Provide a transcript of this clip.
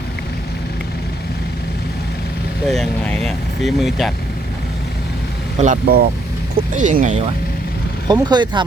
ได้ยังไงเนี่ยฝีมือจัด ประหลัดบอกขุดได้ยังไงวะ ผมเคยทำ